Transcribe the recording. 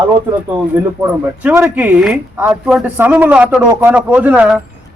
ఆలోచనతో వెళ్ళిపోవడం బట్టి చివరికి అటువంటి సమయంలో అతడు ఒకనొక రోజున.